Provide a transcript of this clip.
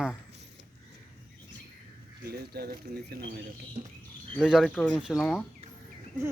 হ্যাঁ। লেজটা আর একটু নিচে নামাই রাখো। লেজ আর একটু নিচে নামা।